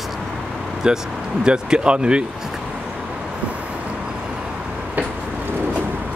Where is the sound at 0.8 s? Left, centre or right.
Centre.